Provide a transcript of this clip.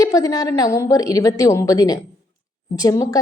16 November 29-ന് Jammu.